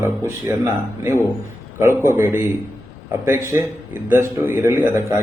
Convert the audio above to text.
ಖುಷಿಯನ್ನು ನೀವು ಕಳ್ಕೋಬೇಡಿ. ಅಪೇಕ್ಷೆ ಇದ್ದಷ್ಟು ಇರಲಿ, ಅದಕ್ಕಾಗಿ.